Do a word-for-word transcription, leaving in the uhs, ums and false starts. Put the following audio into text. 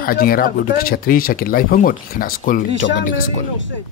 Ajing rap du kshatri shakit lai phangot khna school jong di school.